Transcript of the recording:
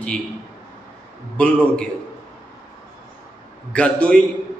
Блогер, гадои.